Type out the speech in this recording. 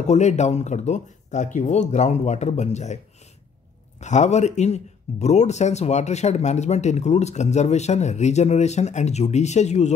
Percolate down कर दो ताकि वो ग्राउंड वाटर बन जाए। However, in broad sense, watershed management includes conservation, regeneration and judicious use.